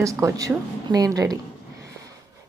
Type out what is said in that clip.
చేసుకోవచ్చు. నేను రెడీ.